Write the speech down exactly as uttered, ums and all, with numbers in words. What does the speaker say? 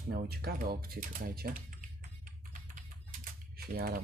Miały ciekawe opcje, czekajcie. Się jaram.